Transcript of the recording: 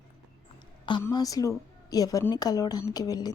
అమ్మ అసలు ఎవరిని కలవడానికి వెళ్ళింది?